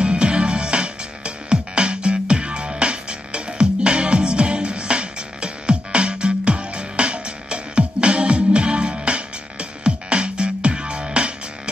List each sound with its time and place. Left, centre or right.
0.0 s music: right